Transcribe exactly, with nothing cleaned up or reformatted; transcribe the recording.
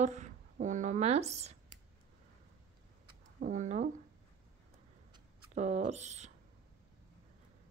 Uno más, uno, dos,